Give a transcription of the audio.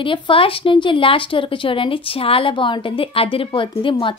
Video first నుంచి last వరకు చూడండి, చాలా బాగుంటుంది, అదిరిపోతుంది. మొత్తం.